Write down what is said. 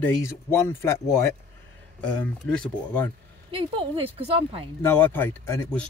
These one flat white. Louisa bought her own. Yeah, you bought all this because I'm paying. No, I paid, and it was